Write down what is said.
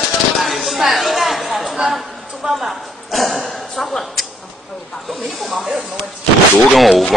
中班吧，刷过了。我没不忙，没有什么问题。赌毒跟我无关。